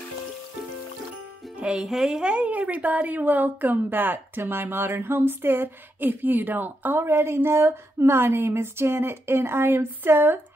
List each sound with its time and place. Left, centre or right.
1.6 s a woman's voice: centre; by 10.4 s right